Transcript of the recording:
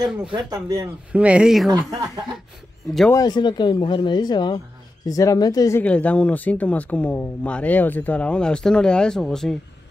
Ser mujer también. Me dijo. Yo voy a decir lo que mi mujer me dice, va. Sinceramente dice que les dan unos síntomas como mareos y toda la onda. ¿A usted no le da eso o sí?